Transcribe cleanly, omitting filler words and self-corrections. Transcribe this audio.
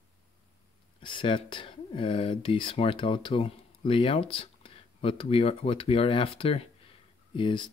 Set the SmartAuto layouts. But what we are after is